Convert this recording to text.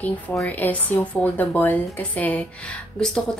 For is yung foldable kasi gusto ko.